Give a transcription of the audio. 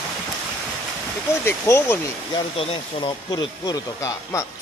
でこうやって交互にやるとね、そのプルとか、まあ。